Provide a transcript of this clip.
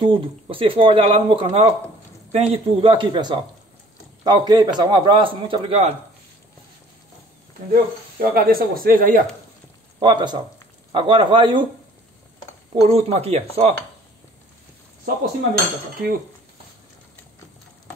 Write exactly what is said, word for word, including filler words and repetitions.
Tudo. Você for olhar lá no meu canal, tem de tudo aqui, pessoal. Tá ok, pessoal? Um abraço, muito obrigado. Entendeu? Eu agradeço a vocês aí, ó. Ó, pessoal. Agora vai o por último aqui, ó. Só, só por cima mesmo, pessoal. Aqui o